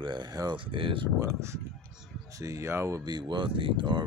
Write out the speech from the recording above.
That health is wealth. See, y'all would be wealthy.